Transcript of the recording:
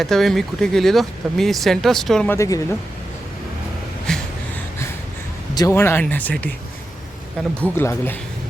त्यावेळी मी कुठे गेलेलो, तर मी सेंट्रल स्टोअरमध्ये गेलेलो जेवण आणण्यासाठी, कारण भूक लागलं.